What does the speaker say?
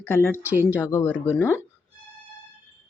Colour change ಆಗೋವರೆಗೂ.